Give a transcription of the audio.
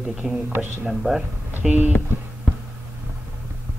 देखेंगे question number 3।